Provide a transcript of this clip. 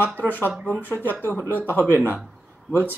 মাত্র সদ্বংশজাত হলে তো হবে না, বলছে।